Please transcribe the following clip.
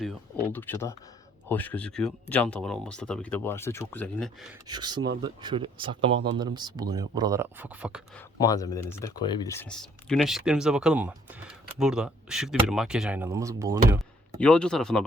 Oldukça da hoş gözüküyor. Cam tavan olması da tabii ki de bu araçta çok güzel. Yine şu kısımlarda şöyle saklama alanlarımız bulunuyor. Buralara ufak ufak malzemelerinizi de koyabilirsiniz. Güneşliklerimize bakalım mı? Burada ışıklı bir makyaj aynalımız bulunuyor. Yolcu tarafına.